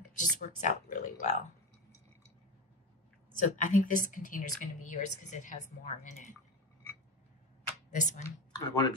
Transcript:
It just works out really well. So I think this container is going to be yours because it has more in it. This one. I wanted.